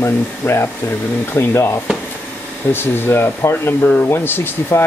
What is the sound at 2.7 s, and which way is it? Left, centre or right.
Speech, left.